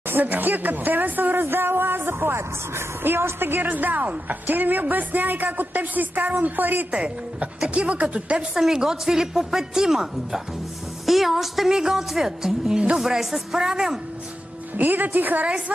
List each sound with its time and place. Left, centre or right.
0.1 s speech: right
3.6 s a woman's voice: right
6.9 s a woman's voice: right
8.5 s a woman's voice: centre
14.8 s a woman's voice: right